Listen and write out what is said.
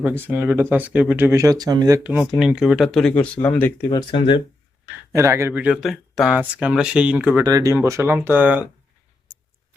পাখি চ্যানেল ভিডিওতে। আজকে ভিডিওর বিষয় হচ্ছে, আমি যে একটা নতুন ইনকিউবেটর তৈরি করছিলাম, দেখতে পাচ্ছেন যে এর আগের ভিডিওতে। তা আজকে আমরা সেই ইনকিউবেটরে ডিম বসালাম। তা।